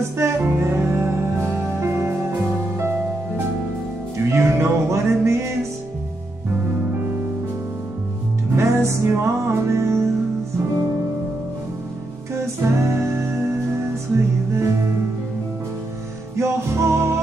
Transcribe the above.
There. Do you know what it means to miss New Orleans? 'Cause that's where you live. Your heart.